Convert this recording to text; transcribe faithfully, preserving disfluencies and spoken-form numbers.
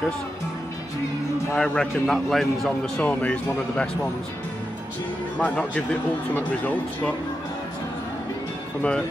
I reckon that lens on the Sony is one of the best ones. Might not give the ultimate results, but from a